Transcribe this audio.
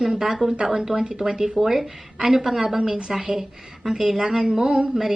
Ng bagong taon 2024, ano pa nga bang mensahe ang kailangan mong marinig?